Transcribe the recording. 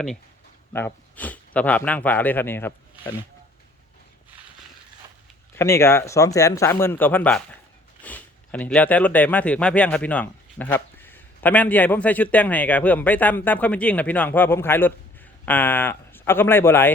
นี้นะครับ สภาพนั่งฝาเลยคันนี้ครับคันนี้ก็239,000 บาท คันนี้แล้วแต่รถใดมาถือมาเพียงครับพี่น้องนะครับ ถ้าแม่นที่ให้ผมใส่ชุดแต่งให้ก็เพิ่มไปตามความเป็นจริงนะพี่น้องเพราะว่าผมขายรถ เอากำไรบ่หลาย